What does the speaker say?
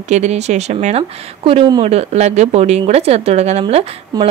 നോക്കിയതിന് ശേഷം വേണം കുരുമുളക് പൊടിയും കൂടെ ചേർത്ത് കൊടുക്കുക. നമ്മൾ.